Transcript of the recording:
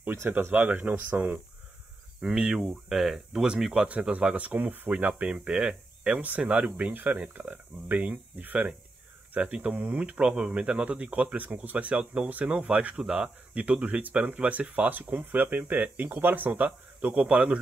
800 vagas, não são 2.400 vagas como foi na PMPE. É um cenário bem diferente, galera. Bem diferente, certo? Então, muito provavelmente a nota de corte para esse concurso vai ser alta. Então, você não vai estudar de todo jeito esperando que vai ser fácil como foi a PMPE. Em comparação, tá? Tô comparando os